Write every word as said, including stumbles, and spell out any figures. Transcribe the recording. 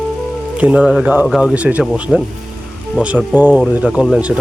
কিনারা গা গাও ঘেঁষে এসে বসলেন। বসার পর যেটা করলেন সেটা।